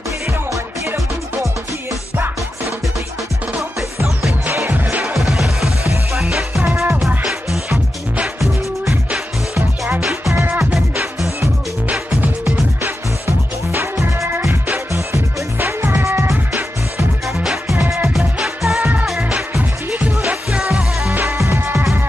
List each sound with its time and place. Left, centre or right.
5.0 s music: centre
6.6 s music: right
7.2 s music: centre
10.6 s music: centre
13.9 s music: right
15.8 s music: right
17.4 s music: centre
17.7 s music: right
18.1 s music: centre
18.8 s music: right
19.1 s music: centre
21.1 s music: right
21.5 s music: right